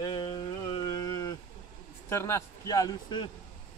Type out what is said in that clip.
Czternastki alusy.